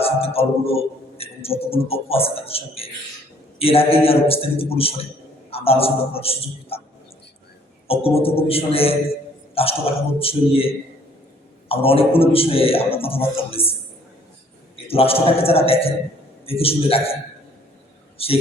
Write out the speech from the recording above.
রাজনৈতিক দলগুলো এবং যতগুলো পক্ষ আছে তাদের সঙ্গে এর আগেই আরো বিস্তারিত পরিসরে আমরা আলোচনা করার সুযোগ পেতাম। ঐক্যমত্য কমিশনে রাষ্ট্র কাঠামোর বিষয় নিয়ে আমরা অনেকগুলো বিষয়ে আমরা কথাবার্তা বলেছি, কিন্তু রাষ্ট্রটাকে যারা দেখেন, দেখে শুনে রাখেন, সেই।